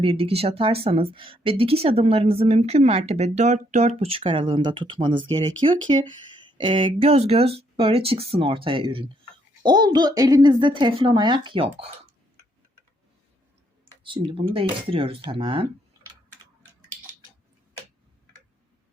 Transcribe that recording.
Bir dikiş atarsanız ve dikiş adımlarınızı mümkün mertebe 4-4,5 aralığında tutmanız gerekiyor ki göz göz böyle çıksın ortaya ürün. Oldu, elinizde teflon ayak yok. Şimdi bunu değiştiriyoruz hemen.